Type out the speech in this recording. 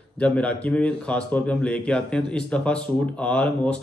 जब मिराकी में भी ख़ास तौर पे हम लेके आते हैं तो इस दफ़ा सूट आलमोस्ट।